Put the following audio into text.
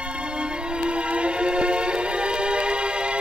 (no speech)